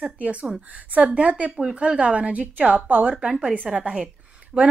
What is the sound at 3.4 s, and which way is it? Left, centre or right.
Speech, right.